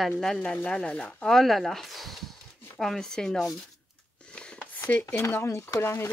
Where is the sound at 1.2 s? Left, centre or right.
Centre.